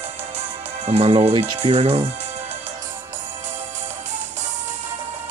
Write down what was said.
I'm on low HP right now.